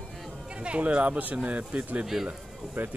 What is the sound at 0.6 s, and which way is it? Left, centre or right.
Speech, right.